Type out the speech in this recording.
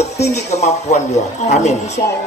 Tinggi kemampuan dia. Amin. Insya Allah.